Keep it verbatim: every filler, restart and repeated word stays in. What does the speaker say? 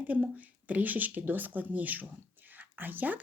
Йдемо трішечки до складнішого. А як